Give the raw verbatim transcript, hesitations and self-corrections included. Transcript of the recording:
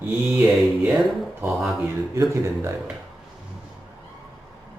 이에이엔 더하기 일 이렇게 된다 이거야.